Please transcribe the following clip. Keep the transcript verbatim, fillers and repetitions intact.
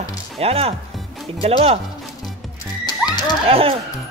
Ayan na. Tig dalawa.